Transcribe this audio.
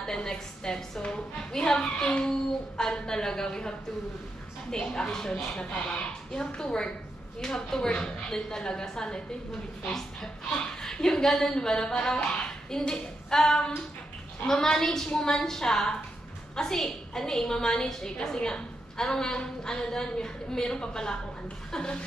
Next step. So, we have to, ano talaga, we have to take actions na parang, you have to work. You have to work din talaga. Sana ito yung maging first step. Yung ganun ba, na parang, hindi, ma-manage mo man siya. Kasi, ano eh, ma-manage eh. Kasi nga, ano nga, ano doon, meron pa pala akong ano.